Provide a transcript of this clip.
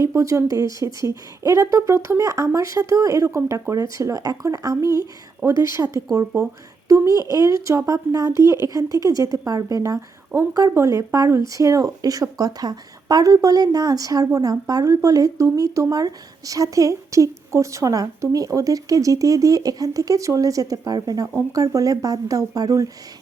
এই পর্যন্ত এসেছি। এরা তো প্রথমে আমার সাথেও এরকমটা করেছিল, এখন আমি ওদের সাথে করব। তুমি এর জবাব না দিয়ে এখান থেকে যেতে পারবে না। ওমকার বলে, পারুল ছেড়ো এসব কথা। পারুল বলে, না ছাড়বো না। পারুল বলে, তুমি তোমার সাথে ঠিক করছো না, তুমি ওদেরকে জিতিয়ে দিয়ে এখান থেকে চলে যেতে পারবে না। ওমকার বলে, বাদ দাও পারুল।